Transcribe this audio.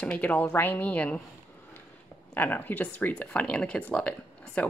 To make it all rhymey, and I don't know, he just reads it funny and the kids love it. So